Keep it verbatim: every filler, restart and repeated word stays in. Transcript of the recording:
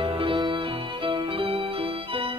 (no speech)